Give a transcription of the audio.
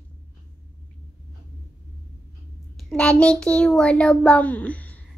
Dan iki Wonobom.